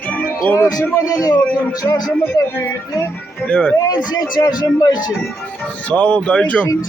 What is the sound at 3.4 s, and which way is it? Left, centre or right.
Speech, left.